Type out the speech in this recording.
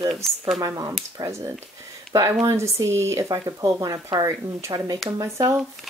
For my mom's present. But I wanted to see if I could pull one apart and try to make them myself.